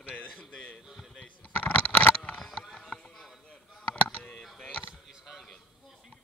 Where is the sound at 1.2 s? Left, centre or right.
Left.